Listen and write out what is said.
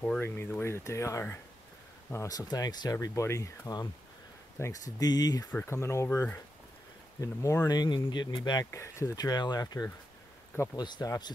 Supporting me the way that they are. So thanks to everybody. Thanks to Dee for coming over in the morning and getting me back to the trail after a couple of stops.